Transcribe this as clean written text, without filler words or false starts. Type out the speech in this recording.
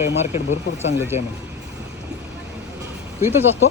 Market भरपूर चांगलं jam आहे. तू इथंच असतो?